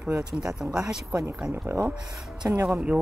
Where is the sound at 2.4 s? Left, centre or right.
Right.